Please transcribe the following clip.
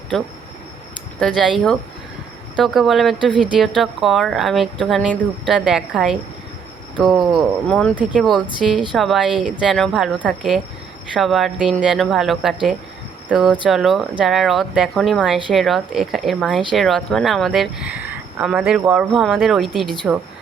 একটু। তো যাই হোক, তো ওকে বললাম একটু ভিডিওটা কর, আমি একটুখানি ধূপটা দেখাই। তো মন থেকে বলছি সবাই যেন ভালো থাকে, সবার দিন যেন ভালো কাটে। তো চলো, যারা রথ দেখোনি, মাহেশের রথ, এর মাহেশের রথ মানে আমাদের গর্ব, আমাদের ঐতিহ্য।